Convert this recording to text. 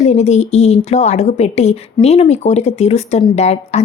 లేనిది ఈ ఇంట్లో అడుగుపెట్టి నేను మీ కోరిక తీరుస్తాను డాడ్.